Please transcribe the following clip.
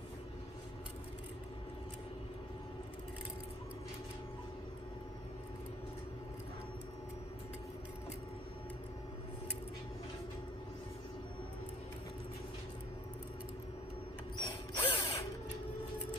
(no speech)